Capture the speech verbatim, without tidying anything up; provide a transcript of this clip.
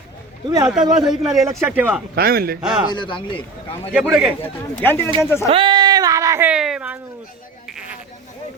तुम्ही हातात वास ऐकणार आहे, लक्षात ठेवा. काय म्हणले? हा. घे पुढे घे. घ्या ना तिकडे त्यांचं. बाबा हे माणूस.